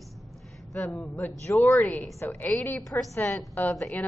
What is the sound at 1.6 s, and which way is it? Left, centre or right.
A woman's voice, centre.